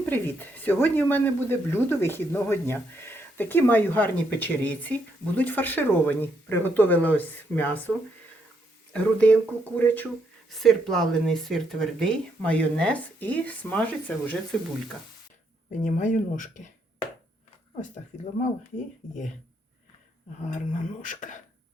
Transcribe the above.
Привіт! Сьогодні у мене буде блюдо вихідного дня. Такі маю гарні печериці, будуть фаршировані. Приготовила ось м'ясо, грудинку курячу, сир плавлений, сир твердий, майонез і смажиться вже цибулька. Винімаю ножки. Ось так відламала і є гарна ножка.